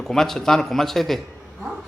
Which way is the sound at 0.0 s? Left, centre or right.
Centre.